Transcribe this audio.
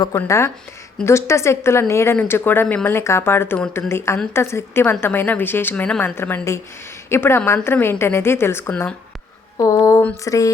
ఇవ్వకుండా దుష్ట శక్తుల నీడ నుంచి కూడా మిమ్మల్ని కాపాడుతూ ఉంటుంది. అంత శక్తివంతమైన విశేషమైన మంత్రం అండి. ఇప్పుడు ఆ మంత్రం ఏంటనేది తెలుసుకుందాం. ఓం శ్రీ.